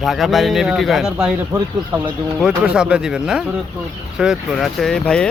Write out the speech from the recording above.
ঢাকার বাইরে নিয়ে বিক্রি করেন? ঢাকার বাইরে ফরিদপুর সাপ্লাই দেবো। ফরিদপুর সাপ্লাই দিবেন না? শরীয়তপুর। সৈয়দপুর। আচ্ছা, এই ভাইয়ের।